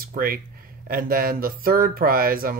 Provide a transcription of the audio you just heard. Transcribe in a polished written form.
Great. And then the third prize I'm